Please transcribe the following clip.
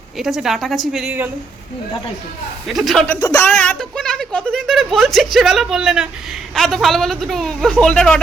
এটা যে ডাটা কাছে বেরিয়ে গেল। এটা ডাটা তো দাঁড়া, এতক্ষণ আমি কতদিন ধরে বলছি সেবেলা বললে না। এত ভালো ভালো দুটো হোল্ডার অর্ডার।